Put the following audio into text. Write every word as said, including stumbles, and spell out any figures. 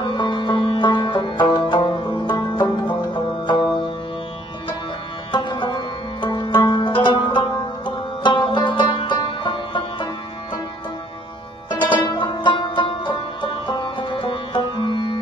(no speech)